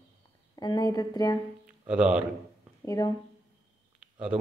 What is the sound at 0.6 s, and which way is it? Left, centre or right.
Speech, centre.